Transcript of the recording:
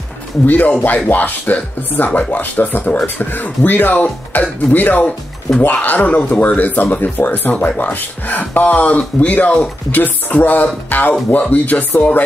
We don't whitewash that. This is not whitewashed. That's not the word. We don't, I don't know what the word is I'm looking for. It's not whitewashed. We don't just scrub out what we just saw, right?